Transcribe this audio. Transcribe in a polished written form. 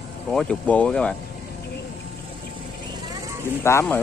Có chục bô các bạn. 98 rồi.